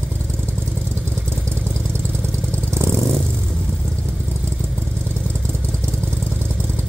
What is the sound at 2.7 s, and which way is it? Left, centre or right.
Vehicle, right.